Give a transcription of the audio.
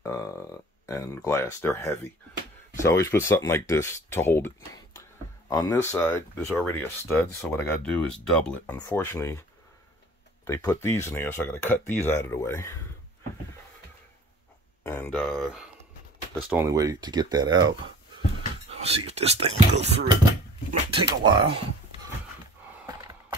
and glass. They're heavy. So I always put something like this to hold it. On this side, there's already a stud, so what I got to do is double it. Unfortunately, they put these in here, so I got to cut these out of the way. And that's the only way to get that out. Let's see if this thing will go through. It might take a while.